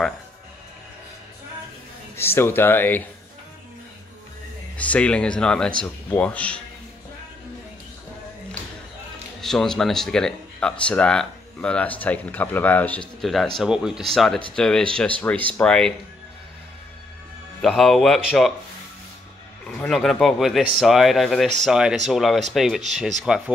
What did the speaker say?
Right. Still dirty. Ceiling is a nightmare to wash. Sean's managed to get it up to that, but that's taken a couple of hours just to do that. So what we've decided to do is just respray the whole workshop. We're not going to bother with this side. Over this side, it's all OSB, which is quite